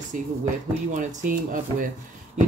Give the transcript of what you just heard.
See who with, who you want to team up with.